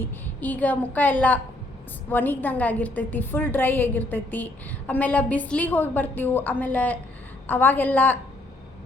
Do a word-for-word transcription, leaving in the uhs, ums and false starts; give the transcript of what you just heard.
ಈಗ ಮುಖ ಎಲ್ಲ ಒಣಗ್ದಂಗೆ ಆಗಿರ್ತೈತಿ, ಫುಲ್ ಡ್ರೈ ಆಗಿರ್ತೈತಿ. ಆಮೇಲೆ ಬಿಸ್ಲಿಗೆ ಹೋಗಿ ಬರ್ತೀವಿ, ಆಮೇಲೆ ಅವಾಗೆಲ್ಲ.